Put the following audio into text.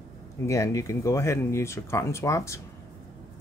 Again, you can go ahead and use your cotton swabs.